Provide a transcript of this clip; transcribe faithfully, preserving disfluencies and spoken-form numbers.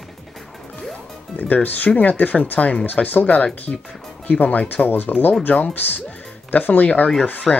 They're shooting at different timings, so I still gotta keep, keep on my toes, but low jumps definitely are your friend.